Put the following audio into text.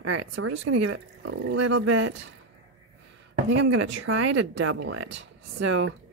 All right, so we're just gonna give it a little bit. I think I'm gonna try to double it. So